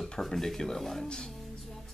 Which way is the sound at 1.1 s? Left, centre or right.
Centre.